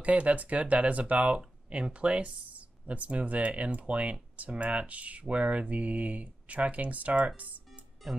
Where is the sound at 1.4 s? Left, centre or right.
Centre.